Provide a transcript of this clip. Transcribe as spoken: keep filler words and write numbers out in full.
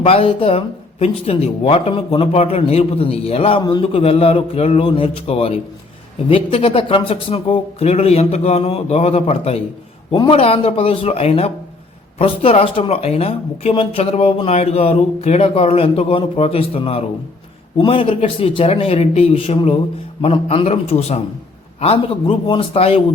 బాధ్యత పెంచుతుంది. ఓటమి గుణపాఠాలు నేర్పుతుంది. ఎలా ముందుకు వెళ్లాలో క్రీడలు నేర్చుకోవాలి. వ్యక్తిగత క్రమశిక్షణకు క్రీడలు ఎంతగానో దోహదపడతాయి. ఉమ్మడి ఆంధ్రప్రదేశ్లో అయినా, ప్రస్తుత రాష్ట్రంలో అయినా ముఖ్యమంత్రి చంద్రబాబు నాయుడు గారు క్రీడాకారులు ఎంతగానో ప్రోత్సహిస్తున్నారు. ఉమెన్ క్రికెట్ శ్రీ చరణి రెడ్డి విషయంలో మనం అందరం చూసాం. ఆమెకు గ్రూప్ వన్ స్థాయి.